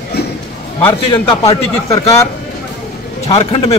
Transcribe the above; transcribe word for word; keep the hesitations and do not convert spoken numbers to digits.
Bharatiya Janata party की सरकार झारखंड में।